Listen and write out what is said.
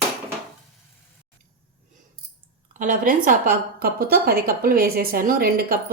అలా ఫ్రెండ్స్, ఆ కప్పుతో 10 కప్పులు వేసేసాను. 2 కప్పులు.